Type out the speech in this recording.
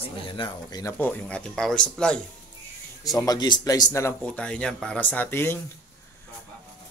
So, yan na. Okay na po yung ating power supply. So, mag-splice na lang po tayo niyan para sa ating